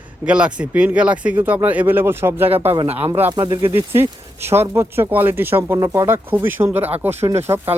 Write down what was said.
Galaxy, print Galaxy কিন্তু আপনার available সব জায়গায় পাবেন না। আমরা আপনাদেরকে দিচ্ছি সর্বোচ্চ কোয়ালিটি সম্পন্ন প্রোডাক্ট, খুবই সুন্দর আকর্ষণীয় সব।